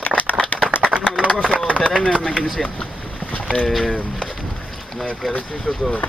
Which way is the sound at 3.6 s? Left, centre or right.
Centre.